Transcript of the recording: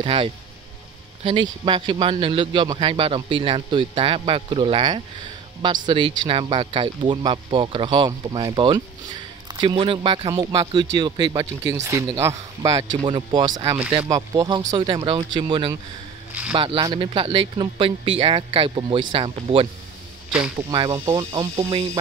ហើយ។ ហើយនេះបាទខ្ញុំបាននឹងលើកយកបង្ហាញបាទអំពីឡាន Toyota បាទ Corolla បាទស៊េរីឆ្នាំបាទ94បាទពណ៌ក្រហមពុកម៉ែបងប្អូនជាមួយនឹងបាទខាងមុខបាទគឺជាប្រភេទបាទចង្គៀងស៊ីនទាំងអស់បាទជាមួយនឹងពណ៌ស្អាតមែនទែនបាទពណ៌ហុងស៊ុយតែម្ដងជាមួយនឹងបាទឡានដែលមានផ្លាកលេខភ្នំពេញ 2A 9639ចឹងពុកម៉ែបងប្អូនអ៊ំពូមីង។